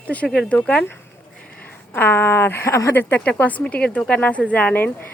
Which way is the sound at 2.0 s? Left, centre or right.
Left.